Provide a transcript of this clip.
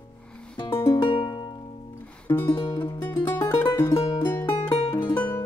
(no speech)